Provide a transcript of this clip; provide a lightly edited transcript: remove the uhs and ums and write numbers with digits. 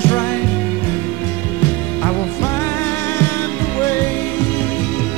Right, I will find a way.